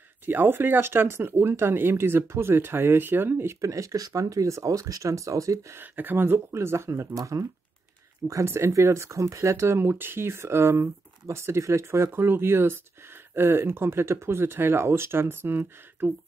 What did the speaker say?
Die Aufleger stanzen und dann eben diese Puzzleteilchen. Ich bin echt gespannt, wie das ausgestanzt aussieht. Da kann man so coole Sachen mitmachen. Du kannst entweder das komplette Motiv, was du dir vielleicht vorher kolorierst, in komplette Puzzleteile ausstanzen. Du